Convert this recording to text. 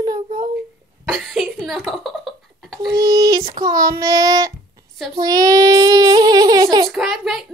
In a row. I know. Please comment. Please. Subscribe right.